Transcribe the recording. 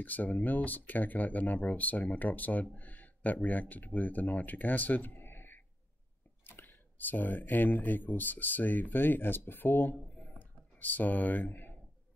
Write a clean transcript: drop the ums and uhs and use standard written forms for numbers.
67 mils. Calculate the number of sodium hydroxide that reacted with the nitric acid. So N equals CV as before. So